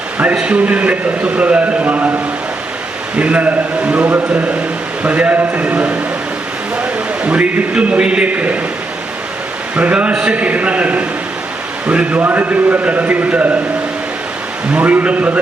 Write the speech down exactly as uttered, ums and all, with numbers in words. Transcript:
അരിസ്റ്റോട്ടിലിന്റെ തത്വപ്രകാരമാണ് ഇന്ന് ലോകത്ത് പ്രചാരത്തിലുള്ളത്. ഒരു ഇരുട്ട് മുറിയിലേക്ക് പ്രകാശകിരണങ്ങൾ ഒരു ദ്വാരത്തിലൂടെ കടത്തിവിട്ടാൽ മുറിയുടെ പ്രതലം.